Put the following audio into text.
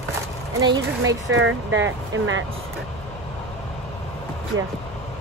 And then you just make sure that it matches. Yeah.